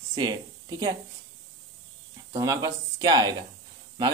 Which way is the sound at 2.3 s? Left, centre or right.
Centre.